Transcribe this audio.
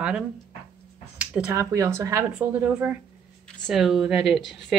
Bottom. The top we also haven't folded over so that it